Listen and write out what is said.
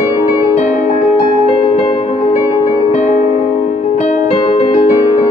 (no speech)